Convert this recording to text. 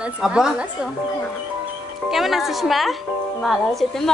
আব্বা কেমন আছিস মা? ভালো আছি, তুমি?